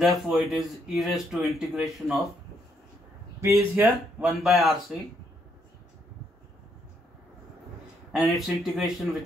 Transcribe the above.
Therefore, it is e raised to integration of P is here 1 by RC and its integration with